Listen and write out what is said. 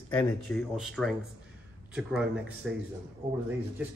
Energy or strength to grow next season. All of these are just